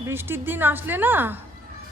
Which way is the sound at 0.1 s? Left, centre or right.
Centre.